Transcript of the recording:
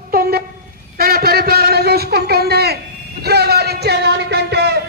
తన పరిపాలన చూసుకుంటుంది. ఉద్యోగాలు ఇచ్చేదానికంటే.